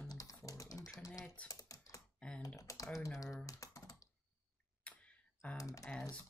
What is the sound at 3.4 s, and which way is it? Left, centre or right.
Computer keyboard, left.